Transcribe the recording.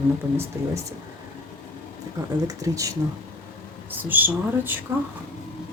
Вона помістилася. Така електрична сушарочка.